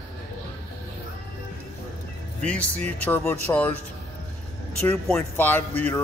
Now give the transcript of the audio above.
VC turbocharged 2.5 liter.